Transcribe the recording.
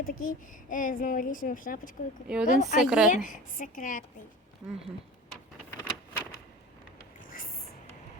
Такий з новорічною шапочкою. І один секретний. А є секретний. Угу.